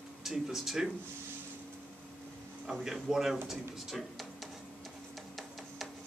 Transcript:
T plus 2, and we get 1 over t plus 2.